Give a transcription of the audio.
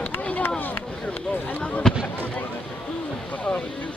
I know. I love.